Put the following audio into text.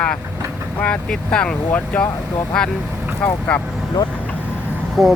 มาติดตั้งหัวเจาะตัวพันเข้ากับรถ โก